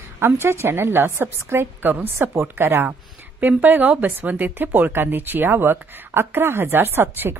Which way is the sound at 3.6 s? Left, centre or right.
Right.